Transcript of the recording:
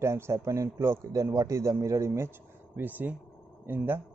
Times happen in clock, then what is the mirror image we see in the